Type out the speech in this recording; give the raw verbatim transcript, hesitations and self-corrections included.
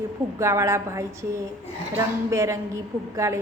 ફુગ્ગાવાળા ભાઈ છે, રંગબેરંગી ફુગ્ગા.